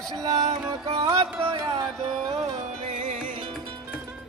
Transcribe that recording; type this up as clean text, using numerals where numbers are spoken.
পুষলাম কত আদরে।